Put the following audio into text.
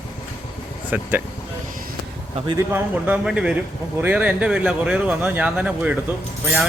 Set. അപ്പോൾ ഇതിപ്പോൾ അവൻ കൊണ്ടുപോകാൻ വേണ്ടി വരും. അപ്പം കൊറിയർ എന്റെ പേരിലാണ് കൊറിയർ വന്നത്, ഞാൻ തന്നെ പോയി എടുത്തു. അപ്പോൾ ഞാൻ.